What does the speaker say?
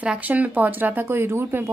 Fraction में पहुंच रहा था, कोई रूट में।